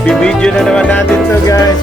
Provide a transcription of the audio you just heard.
Bibidyo na naman natin to, guys.